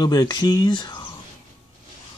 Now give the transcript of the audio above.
Little bit of cheese.